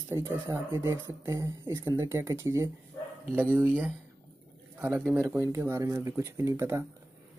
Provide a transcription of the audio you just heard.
इस तरीके से आप ये देख सकते हैं इसके अंदर क्या क्या चीज़ें लगी हुई है। हालांकि मेरे को इनके बारे में अभी कुछ भी नहीं पता।